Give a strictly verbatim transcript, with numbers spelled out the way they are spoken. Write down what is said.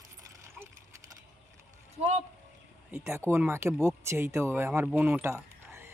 এই দেখো ওর মাকে বকছে, এই তো আমার বোন ওটা।